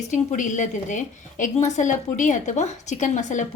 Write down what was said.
Tasting ಪುಡಿ ಇಲ್ಲದಿದ್ದರೆ egg masala ಪುಡಿ ಅಥವಾ ಚಿಕನ್ ಮಸಾಲ.